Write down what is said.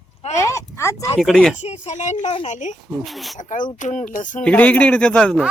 ए, आज इकडे ये. सलाईन लावून आली सकाळी उठून लसूण. इकडे इकडे इकडे, ते जायचं नाही.